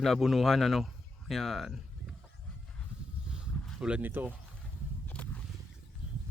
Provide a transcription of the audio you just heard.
Naabunuhan ano. Yan. Tulad nito. Oh.